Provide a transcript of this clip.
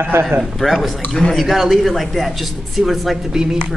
And Brett was like, you got to leave it like that. Just see what it's like to be me for